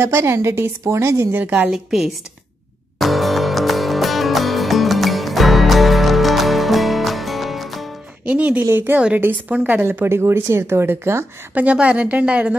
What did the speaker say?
അപ്പോൾ 2 teaspoon ginger garlic paste. ഇനി ഇതിലേക്ക് 1 ടീസ്പൂൺ കടലപ്പൊടി കൂടി ചേർത്ത് കൊടുക്കുക. അപ്പം ഞാൻ പറഞ്ഞിട്ടുണ്ടായിരുന്നു.